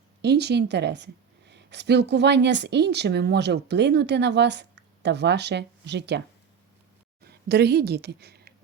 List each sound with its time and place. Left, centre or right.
0.2 s speech: right